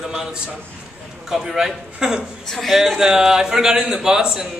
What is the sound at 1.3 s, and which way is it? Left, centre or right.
Speech, centre.